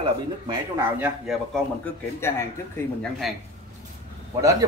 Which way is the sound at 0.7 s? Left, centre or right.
Centre.